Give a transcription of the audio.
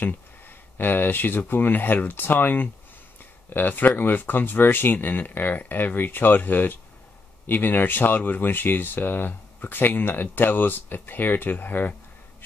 She's a woman ahead of her time, flirting with controversy in her every childhood, even in her childhood when she's proclaimed that the devils appeared to her.